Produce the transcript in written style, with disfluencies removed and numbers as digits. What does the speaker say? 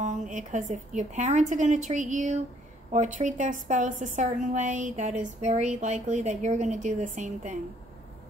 Because if your parents are going to treat you or treat their spouse a certain way, that is very likely that you're going to do the same thing.